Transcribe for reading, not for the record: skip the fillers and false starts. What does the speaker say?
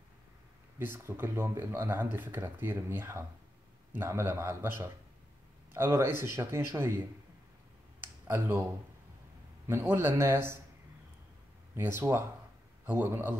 بيسكتوا كلهم، بيقول له أنا عندي فكرة كتير منيحة نعملها مع البشر. قال له رئيس الشياطين شو هي؟ قال له منقول للناس يسوع هو ابن الله.